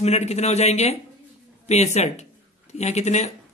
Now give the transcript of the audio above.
Minute कितने हो जाएंगे? 65। यहाँ कितने?